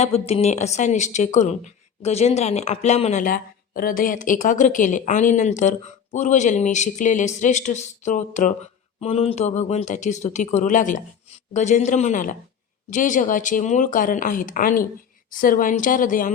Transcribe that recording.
बुद्धीने असा निश्चय करून गजेंद्राने आपल्या मनाला हृदयात एकाग्र केले आणि नंतर पूर्वजन्मी शिकलेले श्रेष्ठ स्तोत्र म्हणून तो भगवंताची स्तुती करू लागला. गजेंद्र म्हणाला, जे जगाचे मूळ कारण आहेत आणि सर्वांच्या हृदया.